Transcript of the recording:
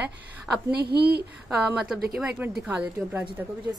अपने ही मतलब देखिए मैं एक मिनट दिखा देती हूँ अपराजिता को भी। जैसे।